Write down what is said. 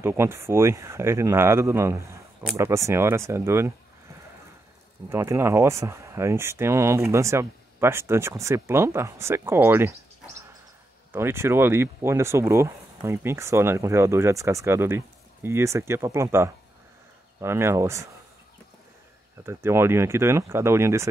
Quanto foi? Aí ele, nada, dona. Cobrar pra senhora, você é doido. Então aqui na roça a gente tem uma abundância bastante. Quando você planta, você colhe. Então ele tirou ali, pô, ainda sobrou um empim só, né? De congelador já descascado ali. E esse aqui é pra plantar lá na minha roça. Até tem um olhinho aqui, tá vendo? Cada olhinho desse